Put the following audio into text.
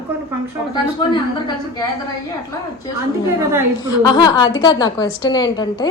కొన్ని ఫంక్షన్ ఒకటి అనుకొని అందరు కలిసి గ్యాదర్ అయ్యి అట్లా అందుకే కదా ఇప్పుడు. ఆహా, అది కాదు, నా క్వశ్చన్ ఏంటంటే.